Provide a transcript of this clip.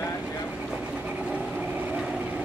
(no speech)